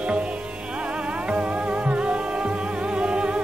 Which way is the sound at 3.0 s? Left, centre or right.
Right.